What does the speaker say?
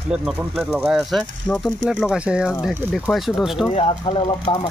Plate, নতুন plate লগাই আছে। নতুন প্লেট লগাইছে, এয়া দেখুৱাইছোঁ দোস্ত। এই আগফালে অলপ কাম।